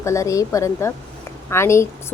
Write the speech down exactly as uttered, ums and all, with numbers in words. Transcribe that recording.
Colour येईपर्यंत. आणि.